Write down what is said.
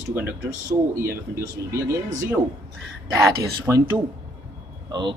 Two conductors, so EMF induced will be again 0. That is point 2.